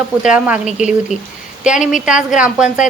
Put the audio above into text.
पुतळा मागणी केली होती. त्यानिमित्त आज ग्रामपंचायत.